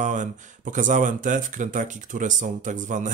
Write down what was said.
Pokazałem te wkrętaki, które są tak zwane